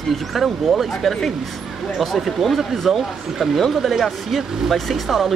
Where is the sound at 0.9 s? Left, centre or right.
Centre.